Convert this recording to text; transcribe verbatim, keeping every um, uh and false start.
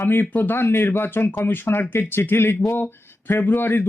আমি প্রধান নির্বাচন কমিশনারকে চিঠি লিখব ফেব্রুয়ারি।